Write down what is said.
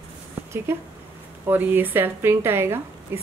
ठीक है। और ये सेल्फ प्रिंट आएगा।